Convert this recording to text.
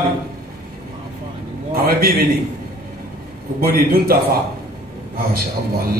Àwọn ẹbí mi ni Ògbóni Ìdúntàfà. Masha Allah.